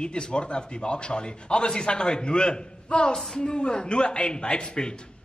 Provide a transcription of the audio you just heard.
Jedes Wort auf die Waagschale. Aber Sie sind halt nur. Was nur? Nur ein Weibsbild.